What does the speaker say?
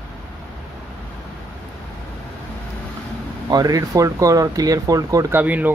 और read fault code और clear fault code का भी इन लोगों।